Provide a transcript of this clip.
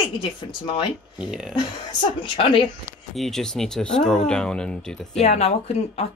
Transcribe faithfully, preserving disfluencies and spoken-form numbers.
Different to mine. Yeah. So I'm trying to. You just need to scroll Oh. down and do the thing. Yeah, no, I couldn't. I